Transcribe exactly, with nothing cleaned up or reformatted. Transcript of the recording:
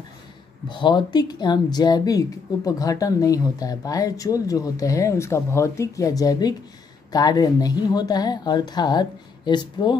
भौतिक एवं जैविक अपघटन नहीं होता है। बाह्य चोल जो होता है उसका भौतिक या जैविक कार्य नहीं होता है, अर्थात स्प्रो।